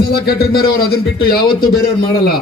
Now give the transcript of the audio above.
ಸಲ ಕಟ್ಟಿದ್ಮೇಲೆ ಅವ್ರು ಅದನ್ನ ಬಿಟ್ಟು ಯಾವತ್ತೂ ಬೇರೆಯವ್ರು ಮಾಡಲ್ಲ.